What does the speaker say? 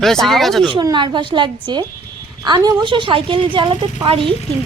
তাও ভীষণ নার্ভাস লাগছে। আমি অবশ্য সাইকেল চালাতে পারি, কিন্তু।